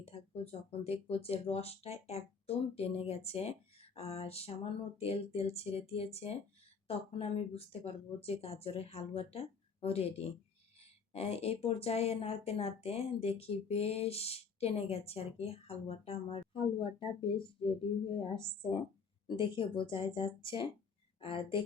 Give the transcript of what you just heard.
থাকবো। যখন দেখবো যে রসটা একদম টেনে গেছে আর সামান্য তেল তেল ছেড়ে দিয়েছে, তখন আমি বুঝতে পারবো যে গাজরের হালুয়াটা রেডি। এই পর্যায়ে নাড়তে নাড়তে দেখি বেশ টেনে গেছে আর কি হালুয়াটা। আমার হালুয়াটা বেশ রেডি হয়ে আসছে দেখে বোঝাই যাচ্ছে। আর।